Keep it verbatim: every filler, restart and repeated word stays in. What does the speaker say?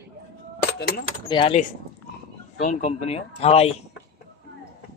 कितना? बयालीस। कौन कंपनी हो? हवाई।